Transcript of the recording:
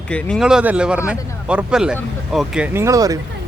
Okay, നിങ്ങളും അതല്ലേ പറഞ്ഞേ? ഉറപ്പല്ലേ? ഓക്കെ, നിങ്ങൾ പറയൂ.